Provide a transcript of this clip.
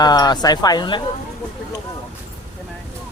สายไฟนั่นแหละ